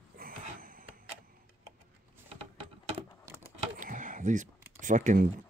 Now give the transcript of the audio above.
These fucking